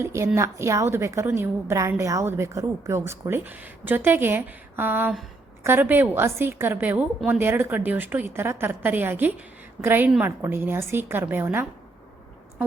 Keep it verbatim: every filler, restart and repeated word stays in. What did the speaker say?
ಎನ್ನ ಯಾವುದು ಬೇಕಾದ್ರೂ ನೀವು ಬ್ರ್ಯಾಂಡ್ ಯಾವುದು ಬೇಕಾದ್ರೂ ಉಪಯೋಗಿಸ್ಕೊಳ್ಳಿ. ಜೊತೆಗೆ ಕರಿಬೇವು, ಹಸಿ ಕರಿಬೇವು ಒಂದೆರಡು ಕಡ್ಡಿಯಷ್ಟು ಈ ಥರ ತರ್ತರಿಯಾಗಿ ಗ್ರೈಂಡ್ ಮಾಡ್ಕೊಂಡಿದ್ದೀನಿ ಹಸಿ ಕರಿಬೇವನ್ನ.